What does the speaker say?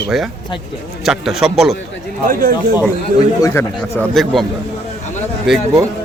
ভাইয়া? চারটা, সব বলদ। বলদ। ওইখানে। আচ্ছা, দেখবো আমরা, দেখবো।